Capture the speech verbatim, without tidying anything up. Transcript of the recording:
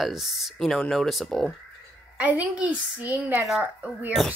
As, you know, noticeable. I think he's seeing that our we are.